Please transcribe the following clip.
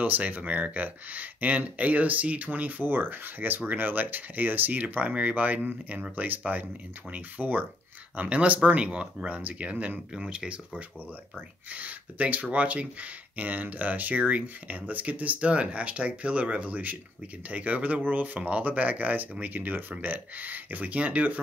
Save America. And AOC 24. I guess we're going to elect AOC to primary Biden and replace Biden in 24. Unless Bernie runs again, then in which case, of course, we'll elect Bernie. But thanks for watching and sharing, and let's get this done. Hashtag Pillow Revolution. We can take over the world from all the bad guys, and we can do it from bed. If we can't do it from